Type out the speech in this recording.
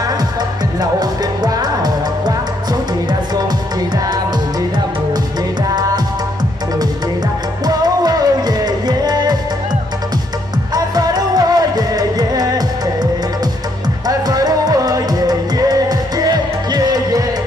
Lậu kinh quá, hồn quá, số gì ra số gì ra, 10 gì ra, 10 gì ra, 10 gì ra. Wow, wow, yeah, yeah. I find a world, yeah, yeah. I find a world, yeah, yeah, yeah, yeah, yeah.